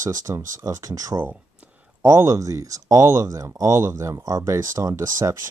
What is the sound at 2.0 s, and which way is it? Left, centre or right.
Speech, right.